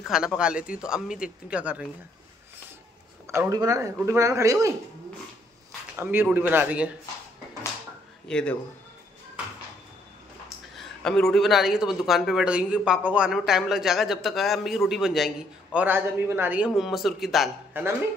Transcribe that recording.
खाना पका लेती हूँ। तो अम्मी देखती हूँ क्या कर रही हैं। रोटी बना रहे, रोटी बनाने खड़ी हो गई अम्मी, रोटी बना रही है। ये देखो अम्मी रोटी बना रही है। तो मैं दुकान पे बैठ गई हूँ कि पापा को आने में टाइम लग जाएगा, जब तक आया अम्मी की रोटी बन जाएंगी। और आज अम्मी बना रही है मूंग मसूर की दाल, है ना अम्मी?